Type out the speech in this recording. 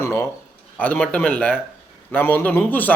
அது மட்டும் இல்லை, நம்ம வந்து நுங்கு.